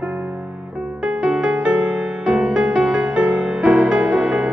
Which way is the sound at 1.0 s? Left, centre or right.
Centre.